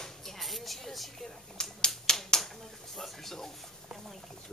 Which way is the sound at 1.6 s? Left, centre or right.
Left.